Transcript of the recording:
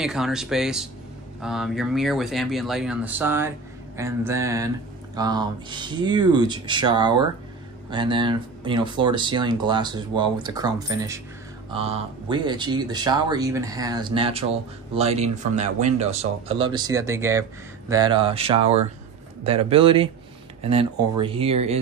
Counter space, your mirror with ambient lighting on the side, and then huge shower, and then, you know, floor to ceiling glass as well with the chrome finish, which the shower even has natural lighting from that window. So I love to see that they gave that shower that ability. And then over here is